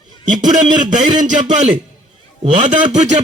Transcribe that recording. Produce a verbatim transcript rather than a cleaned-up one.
ఇప్పుడే మీరు ధైర్యం చెప్పాలి, ఓదార్పు చెప్పాలి.